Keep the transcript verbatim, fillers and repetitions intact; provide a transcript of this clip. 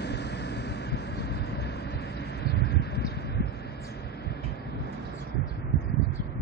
(no speech)